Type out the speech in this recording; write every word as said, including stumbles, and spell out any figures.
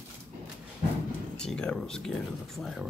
She got real scared of the fireworks.